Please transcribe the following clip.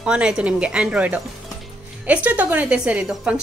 On ಆಯಿತು ನಿಮಗೆ Android. ಎಷ್ಟು ತಗೊಂಡೈತೆ ಸರ್ ಇದು ಫಂಕ್ಷನ್?